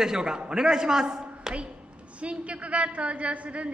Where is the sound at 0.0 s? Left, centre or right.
Centre.